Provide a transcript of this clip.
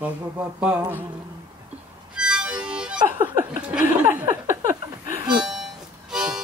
Ba, ba, ba, ba.